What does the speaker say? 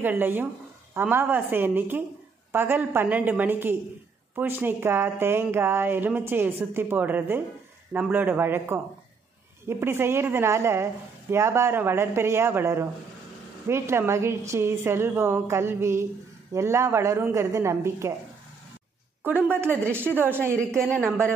வீடுகள்லையும் அமாவாசை அன்னைக்கு பகல் 12 மணிக்கு பூசணிக்காய், தேங்காய், எலுமிச்சையை சுற்றி போடுறது நம்மளோட வழக்கம். இப்படி செய்கிறதுனால வியாபாரம் வளர்ப்பிறையாக வளரும். வீட்டில் மகிழ்ச்சி, செல்வம், கல்வி எல்லாம் வளருங்கிறது நம்பிக்கை. குடும்பத்தில் திருஷ்டி தோஷம் இருக்குன்னு நம்புற.